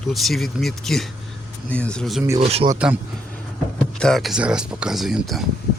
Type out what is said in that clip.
Тут всі відмітки, не зрозуміло, що там. Так, зараз показуємо там.